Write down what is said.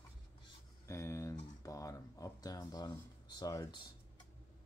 And bottom, up, down, bottom, sides.